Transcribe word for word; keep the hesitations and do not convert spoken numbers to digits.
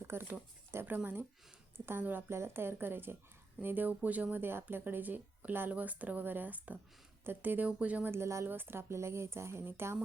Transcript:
करतो त्याप्रमाणे ते तांदूळ आपल्याला तयार करायचे. आणि देवपूजेमध्ये आपल्याकडे जे लाल वस्त्र वगैरे असतं तर ते देवपूजेमधलं लाल वस्त्र आपल्याला घ्यायचं आहे आणि त्यामध्ये.